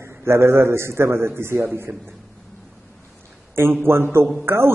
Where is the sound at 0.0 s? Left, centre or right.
Right.